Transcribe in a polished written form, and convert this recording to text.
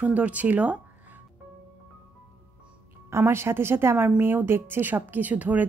সুন্দর ছিল। আমার সাথে সাথে আমার মেয়েও দেখছে সব কিছু ধরে।